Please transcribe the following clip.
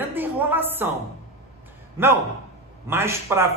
Enrolação. Não, mais para